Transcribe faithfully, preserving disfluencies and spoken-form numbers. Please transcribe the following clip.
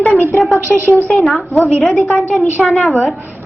मित्रपक्ष शिवसेना व विरोधकांच्या निशाण्यावर.